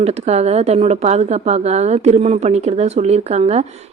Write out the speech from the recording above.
தன்னோட பாதுகாப்பாக திருமணம் பண்ணிக்கிறதா சொல்லியிருக்காங்க.